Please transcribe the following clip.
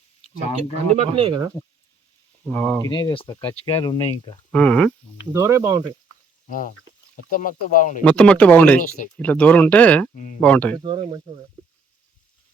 అన్ని మక్కనే కదా. తినేది వస్తా, కచ్చికాయలు ఉన్నాయి ఇంకా. దూరే బాగుంటాయి. మొత్తం మొత్తం బాగుండేవి. మొత్తం మొత్తం బాగుండేవి. వస్తాయి. ఇట్లా దూరం ఉంటే బాగుంటాయి. దూరం మంచిగా.